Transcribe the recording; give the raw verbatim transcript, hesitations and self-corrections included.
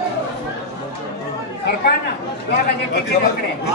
सरपाना दोघांचे एक एक.